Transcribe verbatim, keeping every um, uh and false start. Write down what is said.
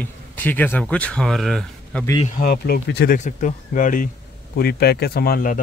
ठीक है सब कुछ। और अभी आप लोग पीछे देख सकते हो गाड़ी पूरी पैक है, सामान लादा।